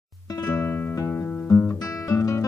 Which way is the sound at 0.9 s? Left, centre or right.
Left.